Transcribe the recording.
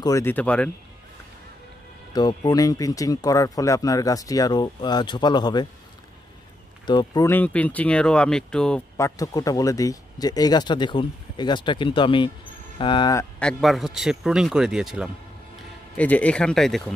করে দিতে পারেন। তো প্রুনিং পিঞ্চিং করার ফলে আপনার গাছটি আরও ঝোপালো হবে। তো প্রুনিং পিঞ্চিংয়েরও আমি একটু পার্থক্যটা বলে দিই যে এই গাছটা দেখুন, এই গাছটা কিন্তু আমি একবার হচ্ছে প্রুনিং করে দিয়েছিলাম। এই যে এখানটায় দেখুন।